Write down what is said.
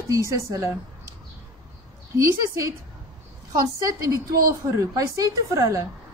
Jesus hulle. Jesus het gaan sit en die 12 geroep. Hy sê toe vir hulle: